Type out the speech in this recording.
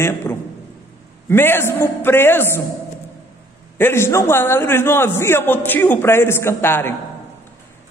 Templo, mesmo preso, não havia motivo para eles cantarem.